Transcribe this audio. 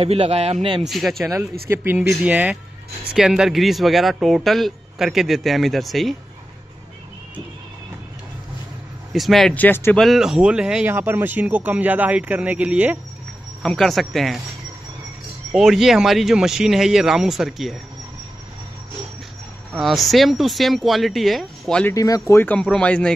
भी लगाया हमने MC का चैनल, इसके पिन भी दिए हैं, इसके अंदर ग्रीस वगैरह टोटल करके देते हैं हम इधर से ही। इसमें एडजस्टेबल होल है, यहाँ पर मशीन को कम ज़्यादा हाइट करने के लिए हम कर सकते हैं। और ये हमारी जो मशीन है ये रामू सर की है, same to same quality है, क्वालिटी में कोई कंप्रोमाइज़ नहीं।